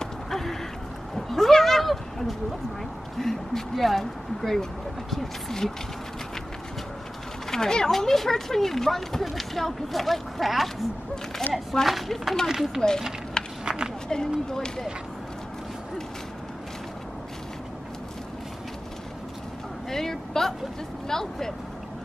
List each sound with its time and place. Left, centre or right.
0.0 s a sound: centre
1.1 s cat: centre
3.2 s speech: centre
7.5 s speech: centre
11.8 s speech: centre
13.4 s run: centre
13.7 s a sound: centre
14.0 s speech: centre
19.9 s a sound: centre
21.1 s speech: centre